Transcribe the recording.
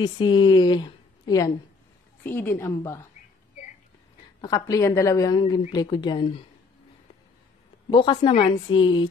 Ayan, si Eden Amba. Naka-play ang dalawa yung play ko dyan. Bukas naman si